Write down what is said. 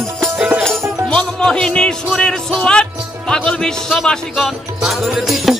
মনমোহিনী সুরের সোয়াদ পাগল বিশ্ববাসীগণ। পাগল বিশ্ব।